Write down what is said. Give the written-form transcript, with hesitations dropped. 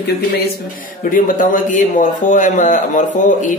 क्योंकि मैं इस वीडियो में बताऊंगा कि ये मॉर्फो है, मॉर्फो।